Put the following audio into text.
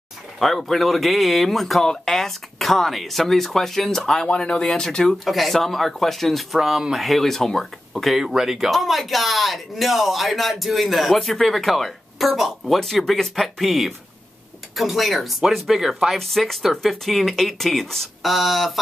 All right, we're playing a little game called Ask Connie. Some of these questions I want to know the answer to. Okay. Some are questions from Haley's homework. Okay, ready, go. Oh my God. No, I'm not doing this. What's your favorite color? Purple. What's your biggest pet peeve? Complainers. What is bigger, 5/6 or 15/18?